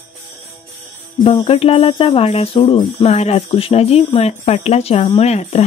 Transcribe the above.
बंकटलालाचा वाडा सोडून महाराज कृष्णाजी पाटलाच्या मळ्यात.